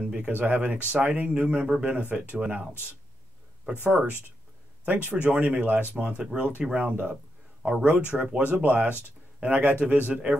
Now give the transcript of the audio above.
Because I have an exciting new member benefit to announce. But first, thanks for joining me last month at Realty Roundup. Our road trip was a blast, and I got to visit every